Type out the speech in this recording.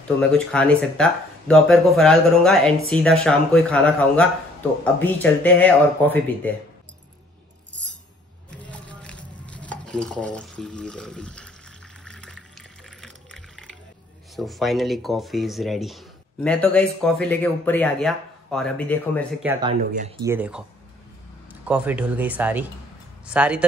तो मैं कुछ खा नहीं सकता। दोपहर को फराल करूंगा एंड सीधा शाम को ही खाना खाऊंगा। तो अभी चलते हैं और कॉफ़ी पीते हैं। अपनी coffee ready. So finally coffee is ready. मैं तो गाइस कॉफ़ी लेके ऊपर ही आ गया और अभी देखो मेरे से क्या कांड हो गया। ये देखो कॉफ़ी ढुल गई सारी सारी। तो।